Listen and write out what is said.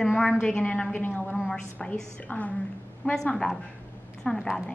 The more I'm digging in, I'm getting a little more spice. But it's not bad. It's not a bad thing.